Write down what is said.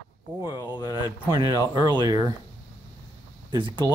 Oil that I had pointed out earlier is glowing.